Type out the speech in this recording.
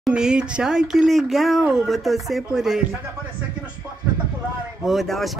Limite. Ai, que legal! Vou torcer por ele. Vou dar os